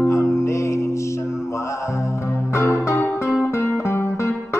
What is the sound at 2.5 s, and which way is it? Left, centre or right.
Music, left.